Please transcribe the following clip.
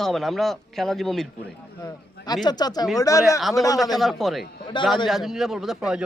হবে না, আমরা খেলা দিব মিরপুরে। আচ্ছা আচ্ছা আচ্ছা, মিরপুরে আধা ঘন্টা খেলার পরে ব্রাজিল আর্জেন্টিনা বলবো যে প্রয়োজন।